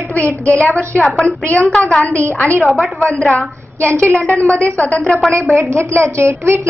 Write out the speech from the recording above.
Tweet. गेल्या वर्षी आपण प्रियंका गांधी आणि रॉबर्ट वद्रा यांची लंडनमध्ये स्वतंत्रपणे भेट घेतल्याचे ट्विट.